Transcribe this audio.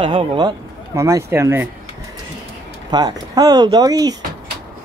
A hell of a lot. My mate's down there. Park. Hello, doggies.